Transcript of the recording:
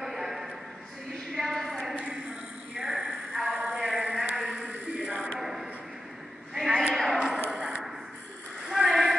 So you should be able to send him from here out there, and that way you can see it out there. I know. Come on, Ivy.